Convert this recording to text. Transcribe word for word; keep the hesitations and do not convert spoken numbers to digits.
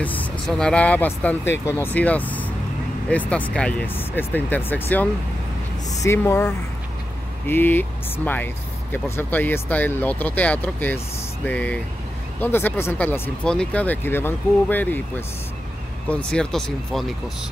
Sonará bastante conocidas estas calles, esta intersección, Seymour y Smythe, que por cierto ahí está el otro teatro que es de donde se presenta la Sinfónica de aquí de Vancouver y pues conciertos sinfónicos.